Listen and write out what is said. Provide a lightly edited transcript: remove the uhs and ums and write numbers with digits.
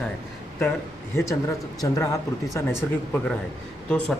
आहे. तर हे चंद्र हा पृथ्वीचा नैसर्गिक उपग्रह आहे. तो स्वतः.